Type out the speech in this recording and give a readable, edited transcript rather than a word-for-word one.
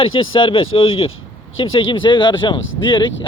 Herkes serbest, özgür. Kimse kimseye karışamaz diyerek.